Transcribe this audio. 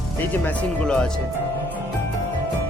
এই যে মেশিনগুলো আছে।